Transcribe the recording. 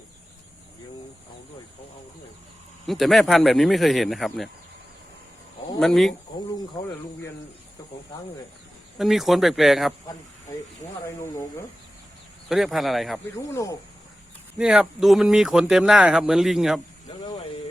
เลี้ยงเอาด้วยเขาเอาด้วย แต่แม่พันธุ์แบบนี้ไม่เคยเห็นนะครับ เนี่ย อ๋อ มันมี ของลุงเขาเลยลุงเวียนเจ้าของช้างเลย มันมีขนแปลกๆครับ พันไอ้หัวอะไรโหนกๆเนอะ เขาเรียกพันธุ์อะไรครับ ไม่รู้โน นี่ครับ ดูมันมีขนเต็มหน้าครับ เหมือนลิงครับ แล้วไอ้